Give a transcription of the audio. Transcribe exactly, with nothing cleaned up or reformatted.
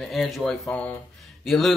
Android phone. The